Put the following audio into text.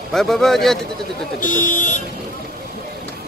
Bye bye bye.